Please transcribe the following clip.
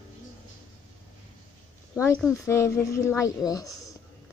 Like and fave if you like this.